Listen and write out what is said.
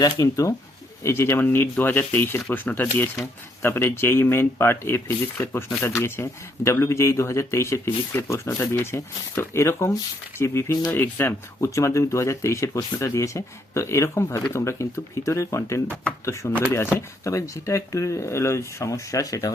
এরা কিন্তু এই যে যেমন নিট 2023-এর প্রশ্নটা দিয়েছে, তারপরে জেইই মেন পার্ট এ ফিজিক্সের প্রশ্নটা দিয়েছে, ডাব্লিউবিজেইই 2023-এর ফিজিক্সের প্রশ্নটা দিয়েছে। তো এরকম যে বিভিন্ন এক্সাম উচ্চ মাধ্যমিক 2023-এর প্রশ্নটা দিয়েছে। তো এরকমভাবে তোমরা কিন্তু ভিতরের কন্টেন্ট তো সুন্দরই আছে, তবে যেটা একটু সমস্যা সেটা।